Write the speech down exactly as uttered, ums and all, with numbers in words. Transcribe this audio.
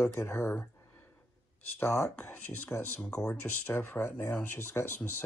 Look at her stock. She's got some gorgeous stuff right now. She's got some